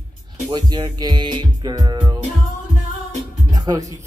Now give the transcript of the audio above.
With your game, girl. No, no. No, you